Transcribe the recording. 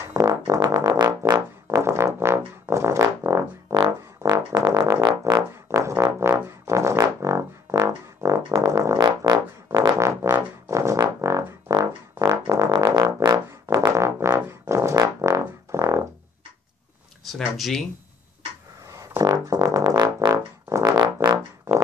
So now G.